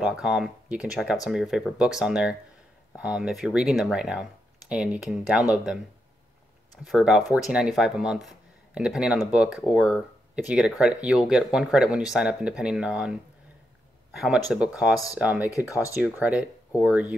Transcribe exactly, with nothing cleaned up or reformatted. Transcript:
dot com. You can check out some of your favorite books on there um, if you're reading them right now, and you can download them for about fourteen ninety-five a month. And depending on the book, or if you get a credit, you'll get one credit when you sign up, and depending on how much the book costs, um, it could cost you a credit, or you